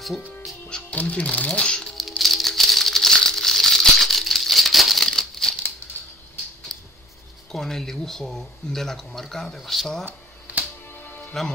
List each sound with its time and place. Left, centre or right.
0.7 s music: centre
0.9 s speech: left
2.0 s music: centre
6.7 s a sound: centre
7.5 s speech: centre
10.0 s a sound: right
11.0 s music: left